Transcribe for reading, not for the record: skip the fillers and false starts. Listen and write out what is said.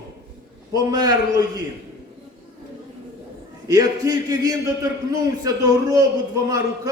померлої. І як тільки він доторкнувся до гробу двома руками,